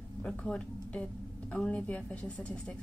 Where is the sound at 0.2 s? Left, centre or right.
Centre.